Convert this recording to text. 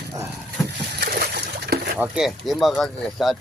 Okey, terima kasih.